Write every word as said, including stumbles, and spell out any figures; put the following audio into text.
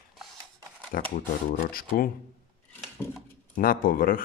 Takúto rúročku na povrch.